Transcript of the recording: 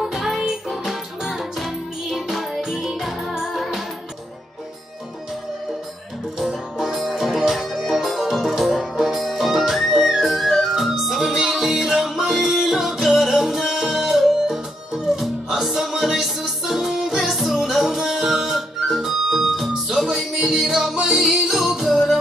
गाईको गोठमा जन्मी। सबै मिली रमाइलो गरौँ न, हर्ष मनाइ सुसन्देश सुनाउन। सबै मिली रमाइलो।